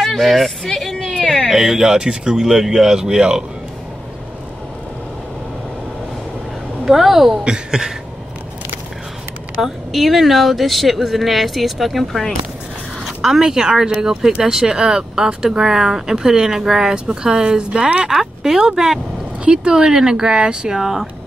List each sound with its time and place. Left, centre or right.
0.0 s a sound: centre
1.5 s speech: centre
2.4 s speech: centre
6.8 s a woman's voice: centre
7.4 s speech: centre
9.6 s speech: centre
13.2 s speech: centre
16.9 s speech: right
18.1 s speech: centre
19.5 s speech: right